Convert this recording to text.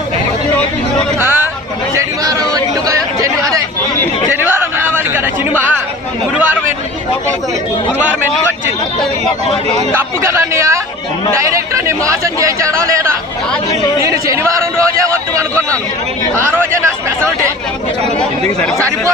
శనివారం ఎందుకు? అదే శనివారం రావాలి కదా సినిమా, గురువారం ఎందుకు వచ్చింది? తప్పు కదా అన్నయ్య. డైరెక్టర్ని మోసం చేశాడా లేదా? నేను శనివారం రోజే వద్దు అనుకున్నాను, ఆ రోజే నా స్పెషల్ డే. సరిపో.